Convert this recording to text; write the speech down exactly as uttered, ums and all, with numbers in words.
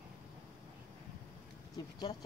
ជាច្រេះ។